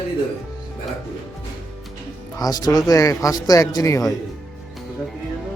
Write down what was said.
First হলে তো first তো একজনই হয়।